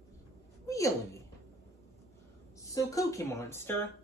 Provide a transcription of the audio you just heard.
Really? So, Cookie Monster,